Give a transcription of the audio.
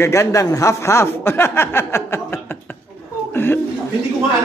Gagandang half-half. Hindi ko nga.